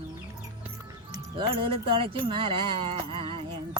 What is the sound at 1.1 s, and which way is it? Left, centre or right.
Speech, right.